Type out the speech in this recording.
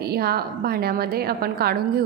ह्या भांड्यामध्ये आपण काढून घेऊ.